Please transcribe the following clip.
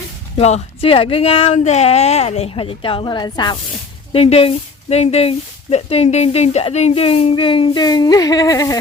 บอกเสือคืองามแท้นี่ว่าจะจองโทรศัพท์ ดึงดึงดึงดึงดึงดึงดึงดึงดึงดึงดึงดึง